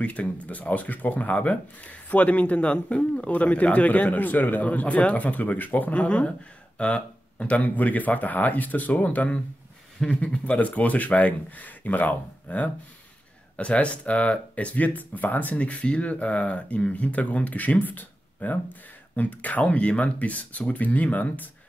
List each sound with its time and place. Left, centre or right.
0.0 s speech: left